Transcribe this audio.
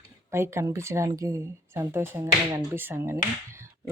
పైకి కనిపించడానికి సంతోషంగానే కనిపిస్తాం కానీ.